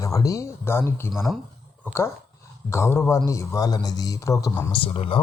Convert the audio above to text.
నిలబడి దానికి మనం ఒక గౌరవాన్ని ఇవ్వాలనేది ప్రవక్త ముహమ్మద్ సల్లల్లాహు.